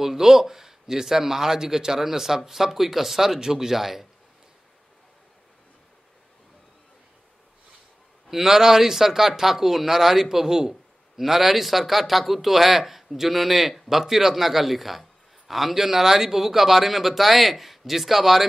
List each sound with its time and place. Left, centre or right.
0.0 s speech: centre
8.3 s speech: centre
11.1 s speech: centre